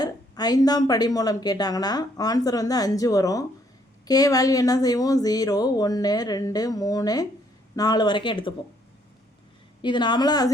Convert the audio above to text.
ஐந்தாம் படிமூலம் கேட்டாங்கன்னா ஆன்சர் வந்து 5 வரும். கே வேல்யூ என்ன செய்வோம்? 0, 1, 2, 3, 4 வரைக்கும் எடுத்துப்போம். இது நாமளாக.